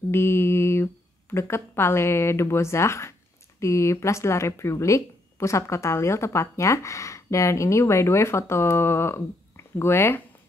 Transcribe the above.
Di deket Palais de Beaux-Arts, di Place de la République, pusat kota Lille tepatnya. Dan ini by the way foto gue.